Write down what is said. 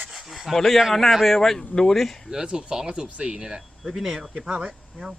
หมดหรือยังเอาหน้าไปไว้ดูดิ เหลือสูบ2กับสูบ4นี่แหละ เฮ้ยพี่เนตเอาเก็บภาพไว้ไม่เอา